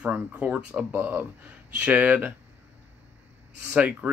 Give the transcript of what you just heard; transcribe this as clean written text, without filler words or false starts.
From courts above, shed sacred.